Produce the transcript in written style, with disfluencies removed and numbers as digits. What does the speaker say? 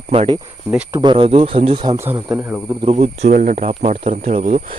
ಮಾಡಿ ನೆಕ್ಸ್ಟ್ ಬರೋದು ಸಂಜು ಸ್ಯಾಮ್ಸನ್ ಅಂತಲೇ ಹೇಳ್ಬೋದು. ಧ್ರುವ ಜುರೆಲ್ನ ಡ್ರಾಪ್ ಮಾಡ್ತಾರೆ ಅಂತ ಹೇಳ್ಬೋದು.